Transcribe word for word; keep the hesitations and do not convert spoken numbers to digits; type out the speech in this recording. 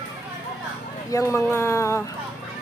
Yung mga.